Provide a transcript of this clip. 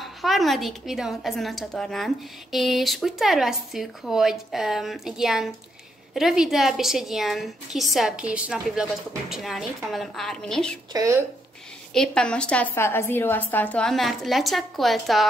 Harmadik videónk ezen a csatornán, és úgy terveztük, hogy egy ilyen rövidebb és egy ilyen kisebb kis napi vlogot fogunk csinálni. Itt van velem Ármin is. Cső. Éppen most állt fel az íróasztaltól, mert lecsekkolta.